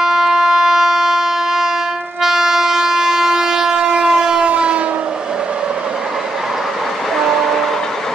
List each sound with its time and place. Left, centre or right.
0.0 s siren: centre
2.2 s train: centre
4.5 s train: right
7.2 s train: centre